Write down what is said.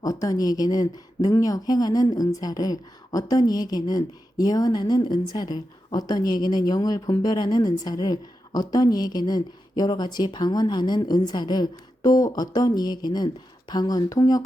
어떤 이에게는 능력 행하는 은사를, 어떤 이에게는 예언하는 은사를, 어떤 이에게는 영을 분별하는 은사를, 어떤 이에게는 여러 가지 방언하는 은사를, 또 어떤 이에게는 방언 통역.